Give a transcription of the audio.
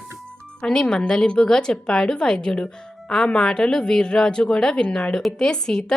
అని మందలింపుగా చెప్పాడు వైద్యుడు. ఆ మాటలు వీర్రాజు కూడా విన్నాడు. అయితే సీత